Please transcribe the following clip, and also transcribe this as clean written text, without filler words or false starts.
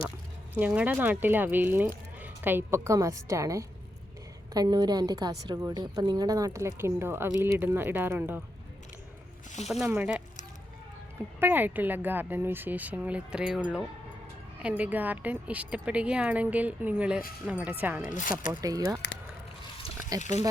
ഞങ്ങളുടെ നാട്ടിൽ അവിയലിന് കയ്പക്ക മസ്റ്റാണ്. കണ്ണൂർ ആൻഡ് കാസർഗോഡ്. അപ്പം നിങ്ങളുടെ നാട്ടിലൊക്കെ ഉണ്ടോ അവിയലിടാറുണ്ടോ? അപ്പം നമ്മുടെ ഇപ്പോഴായിട്ടുള്ള ഗാർഡൻ വിശേഷങ്ങൾ ഇത്രയേ ഉള്ളൂ. എന്റെ ഗാർഡൻ ഇഷ്ടപ്പെടുകയാണെങ്കിൽ നിങ്ങൾ നമ്മുടെ ചാനൽ സപ്പോർട്ട് ചെയ്യുക. എപ്പം.